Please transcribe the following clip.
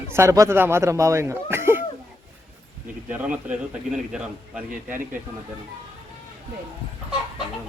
సరిపోతుందా మాత్రం బాబాయ్ ఇంకా? నీకు జ్వరం వస్తలేదు, తగ్గింది నీకు జ్వరం. వానికి టానిక్ వేసిన మధ్యాహ్నం.